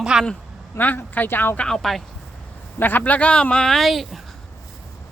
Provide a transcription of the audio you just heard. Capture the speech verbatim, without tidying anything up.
พันนะใครจะเอาก็เอาไป นะครับ แล้วก็ไม้